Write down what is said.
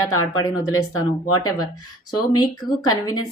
Third పార్టీని వదిలేస్తాను, what ever. So మీకు కన్వీనియన్స్.